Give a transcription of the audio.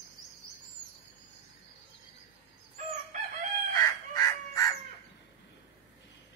(no speech)